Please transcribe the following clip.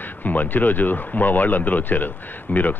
మంచి రోజు, మా వాళ్ళు అందరూ వచ్చారు. మీరు.